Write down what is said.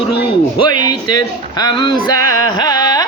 হইতে হামজা।